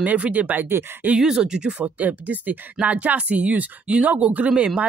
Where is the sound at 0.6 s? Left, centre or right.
Right.